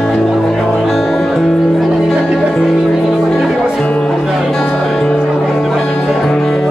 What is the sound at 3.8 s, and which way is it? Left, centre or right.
Music, left.